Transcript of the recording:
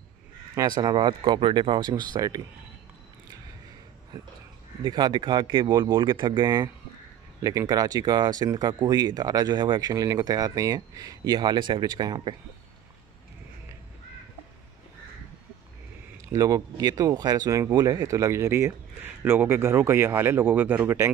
Ahsanabad cooperative housing society. दिखा दिखा के बोल बोल के थक गए हैं, लेकिन कराची का, सिंध का कोई इदारा जो है वो एक्शन लेने को तैयार नहीं है। ये हाल है सेवरेज का यहाँ पे। लोगों, ये तो खैर स्विमिंग पूल है, ये तो लग्जरी है। लोगों के घरों का ये हाल है, लोगों के घरों के टैंक।